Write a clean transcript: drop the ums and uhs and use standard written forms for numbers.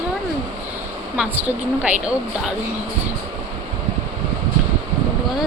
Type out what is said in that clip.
মাছটার জন্য কারিটাও দারুণ হয়েছে। মোট কথা।